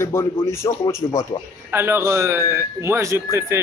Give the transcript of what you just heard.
Bonne évolution, comment tu le vois, toi? Alors, moi, je préfère.